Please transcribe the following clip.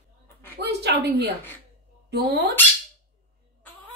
Who is shouting here? Don't.